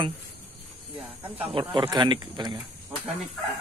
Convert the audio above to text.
Ya, kan campuran organik paling ya. Organik.